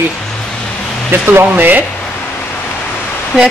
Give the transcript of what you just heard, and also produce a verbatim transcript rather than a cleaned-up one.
Just along there. Now